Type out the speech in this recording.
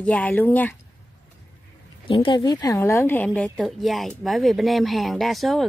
Dài luôn nha. Những cây VIP hàng lớn thì em để tự dài, bởi vì bên em hàng đa số là.